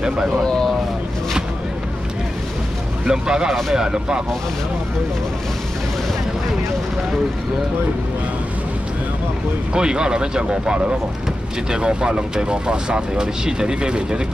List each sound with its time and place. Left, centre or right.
0.5 s vehicle: centre
3.1 s speech: centre
9.8 s speech: centre